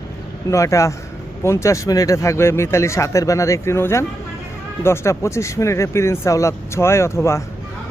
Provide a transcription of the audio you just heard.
9টা 50 মিনিটে থাকবে মিতালি 7-এর ব্যানারে একটি নৌযান। 10টা 25 মিনিটে প্রিন্স আওলাদ 6 অথবা